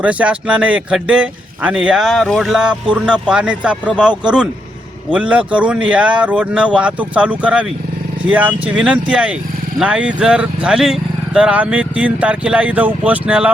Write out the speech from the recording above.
प्रशासनाने हे खड्डे आणि ह्या रोडला पूर्ण पाण्याचा प्रभाव करून ओल्लं करून ह्या रोडनं वाहतूक चालू करावी ही आमची विनंती आहे. नाही जर झाली तर आम्ही 3 तारखेला इथं उपोषणाला.